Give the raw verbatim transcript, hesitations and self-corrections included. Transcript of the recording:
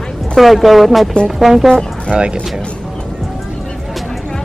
To like go with my pink blanket. I like it too.